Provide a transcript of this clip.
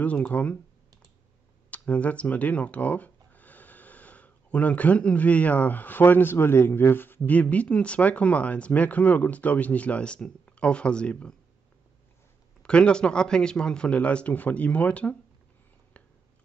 Lösung kommen. Dann setzen wir den noch drauf. Und dann könnten wir ja Folgendes überlegen. Wir bieten 2,1. Mehr können wir uns, glaube ich, nicht leisten. Auf Hasebe. Können das noch abhängig machen von der Leistung von ihm heute.